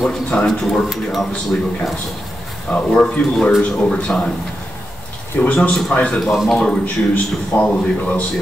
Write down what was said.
Point in time to work for the Office of Legal Counsel, or a few lawyers over time. It was no surprise that Bob Mueller would choose to follow the OLCF